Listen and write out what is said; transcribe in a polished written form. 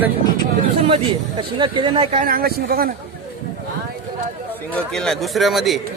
दुसरमध्ये आहे. का शिंगा केले नाही काय नाही, अंगा शिंग बघा ना. शिंग केलं नाही दुसऱ्यामध्ये.